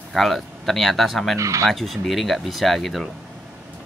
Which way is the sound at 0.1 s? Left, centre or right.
Centre.